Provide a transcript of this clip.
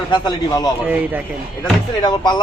Facility ভালো আবার। এই দেখেন। এটা দেখছেন, এটা আবার পাল্লা।